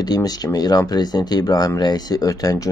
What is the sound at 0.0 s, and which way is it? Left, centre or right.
Speech, left.